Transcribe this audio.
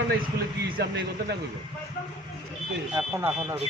স্কুলে কি হয়েছে আপনি এই কথাটা কইবেন। এখন।